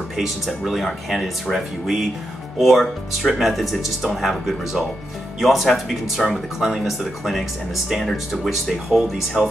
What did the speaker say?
For patients that really aren't candidates for FUE, or strip methods that just don't have a good result. You also have to be concerned with the cleanliness of the clinics and the standards to which they hold these health